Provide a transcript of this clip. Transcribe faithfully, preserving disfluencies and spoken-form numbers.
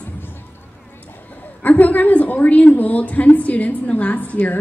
Our program has already enrolled ten students in the last year.